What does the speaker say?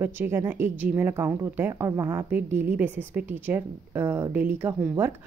बच्चे का ना एक जीमेल अकाउंट होता है और वहाँ पे डेली बेसिस पे टीचर डेली का होमवर्क।